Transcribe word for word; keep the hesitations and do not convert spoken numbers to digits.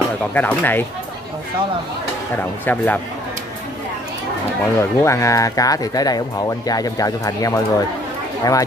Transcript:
Rồi còn cá đồng này, cá đồng sáu mươi lăm. À, mọi người muốn ăn cá thì tới đây ủng hộ anh trai trong chợ Châu Thành nha mọi người. Em.